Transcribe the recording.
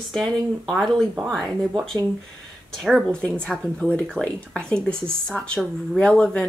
Standing idly by and they're watching terrible things happen politically. I think this is such a relevant